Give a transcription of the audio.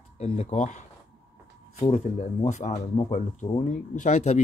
اللقاح، صورة الموافقة على الموقع الإلكتروني، وساعتها.